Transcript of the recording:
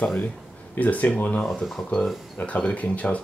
Start already. This is the same owner of the Cocker, the Cavalier King Charles.